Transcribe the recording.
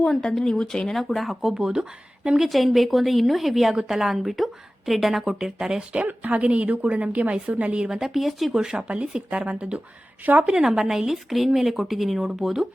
ಅಂತಂದರೆ ನೀವು ಚೈನನ್ನು ಕೂಡ ಹಾಕೋಬಹುದು. ನಮಗೆ ಚೈನ್ ಬೇಕು ಅಂದರೆ ಇನ್ನೂ ಹೆವಿ ಆಗುತ್ತಲ್ಲ ಅಂದ್ಬಿಟ್ಟು ಥ್ರೆಡನ್ನು ಕೊಟ್ಟಿರ್ತಾರೆ ಅಷ್ಟೇ. ಹಾಗೆಯೇ ಇದು ಕೂಡ ನಮಗೆ ಮೈಸೂರಿನಲ್ಲಿ ಇರುವಂಥ PSG gold ಶಾಪಲ್ಲಿ ಸಿಗ್ತಾ ಇರುವಂಥದ್ದು. ಶಾಪಿನ ನಂಬರ್ನ ಇಲ್ಲಿ ಸ್ಕ್ರೀನ್ ಮೇಲೆ ಕೊಟ್ಟಿದ್ದೀನಿ, ನೋಡ್ಬೋದು.